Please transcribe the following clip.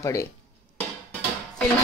पड़े।